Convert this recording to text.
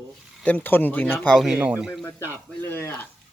เต็มทนจริงนะเพาฮีโน่นี่ ไม่มาจับไปเลยอ่ะ